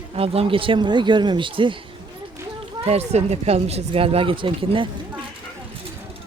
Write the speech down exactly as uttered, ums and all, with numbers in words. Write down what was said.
Ablam geçen burayı görmemişti. Ters yönde kalmışız galiba geçenkinde.